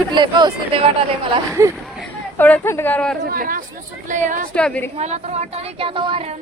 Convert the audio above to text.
सुटले पाऊस येते वाटाले मला, थोडं थंडगार वार सुटले. असलं सुटलंय. स्ट्रॉबेरी. मला तर वाटायला की आता वाऱ्या.